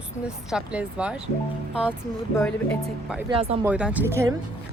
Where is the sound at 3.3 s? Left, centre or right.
Centre.